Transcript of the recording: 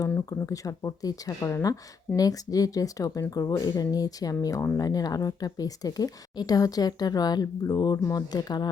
অন্য কোনো কিছু আর পরতে ইচ্ছা করে না। নেক্সট যে ড্রেসটা ওপেন করব, এটা নিয়েছি আমি অনলাইনের আরও একটা পেজ থেকে। এটা হচ্ছে একটা রয়্যাল ব্লুর মধ্যে কালার।